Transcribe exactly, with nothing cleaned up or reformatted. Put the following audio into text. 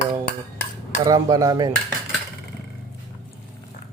Yung karamba namin.